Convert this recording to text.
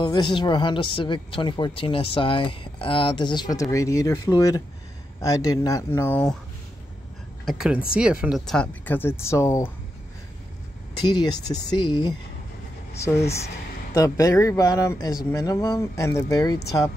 This is for a Honda Civic 2014 Si. This is for the radiator fluid. I did not know, I couldn't see it from the top because it's so tedious to see. So the very bottom is minimum and the very top